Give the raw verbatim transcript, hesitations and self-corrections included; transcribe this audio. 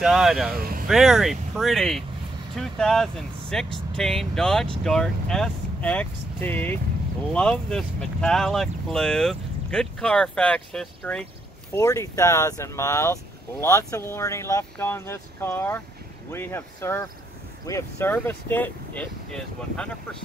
Got a very pretty two thousand sixteen Dodge Dart S X T. Love this metallic blue. Good Carfax history, forty thousand miles. Lots of warranty left on this car. We have served, we have serviced it. It is one hundred percent.